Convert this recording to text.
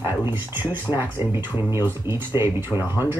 At least 2 snacks in between meals each day between 100